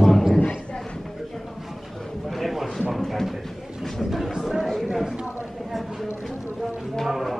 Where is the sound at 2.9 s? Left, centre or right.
Centre.